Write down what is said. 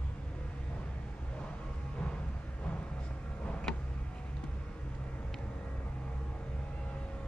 (no speech)